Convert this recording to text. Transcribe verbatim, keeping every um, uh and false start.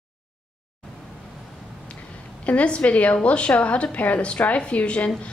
In this video, we'll show how to pair the Striiv Fusion